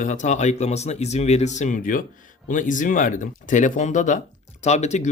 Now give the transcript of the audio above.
Hata ayıklamasına izin verilsin mi diyor. Buna izin ver dedim. Telefonda da tablete.